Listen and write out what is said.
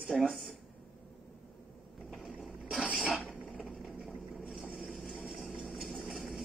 付き合います。高杉さん。